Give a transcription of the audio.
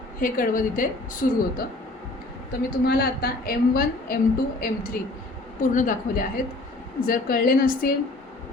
हे कडवं तिथे सुरू होतं. तर मी तुम्हाला आता M1, M2, M3 पूर्ण दाखवले आहेत. जर कळले नसतील.